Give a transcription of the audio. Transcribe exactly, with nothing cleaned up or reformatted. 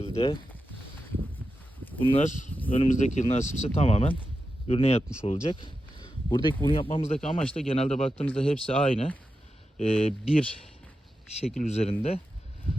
Bunlar önümüzdeki yıl nasipse tamamen ürüne yatmış olacak. Buradaki bunu yapmamızdaki amaç da genelde baktığınızda hepsi aynı. Ee, bir şekil üzerinde.